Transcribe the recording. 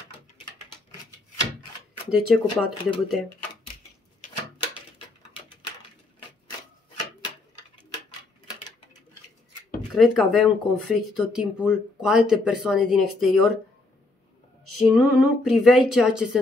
De ce cu 4 de bâte? Cred că aveai un conflict tot timpul cu alte persoane din exterior și nu priveai ceea ce se